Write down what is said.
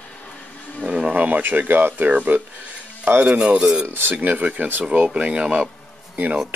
I don't know how much I got there, but I don't know the significance of opening them up, you know,